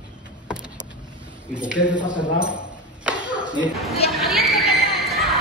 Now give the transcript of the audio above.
¿Y por qué eso está cerrado? Sí.